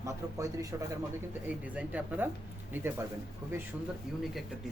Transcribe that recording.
মাত্র 3500 টাকার মধ্যে কিন্তু এই ডিজাইনটা আপনারা নিতে পারবেন। খুবই সুন্দর ইউনিক একটা।